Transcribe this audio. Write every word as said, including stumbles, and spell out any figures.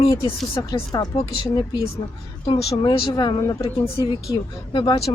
Ісуса Христа, поки ще не пізно, тому що ми живемо наприкінці віків. Ми бачимо.